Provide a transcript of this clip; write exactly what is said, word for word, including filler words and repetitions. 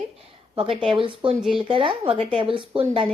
ఒక table spoon జీలకర్ర, ఒక టేబుల్ స్పూన్ ధనియాల.